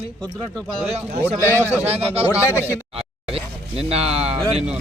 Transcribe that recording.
నిన్న నేను.